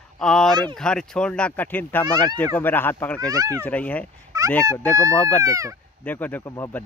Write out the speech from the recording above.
और घर छोड़ना कठिन था, मगर देखो मेरा हाथ पकड़ कैसे खींच रही है। देखो देखो मोहब्बत, देखो देखो देखो मोहब्बत।